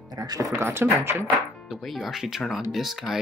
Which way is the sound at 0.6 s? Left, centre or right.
Right.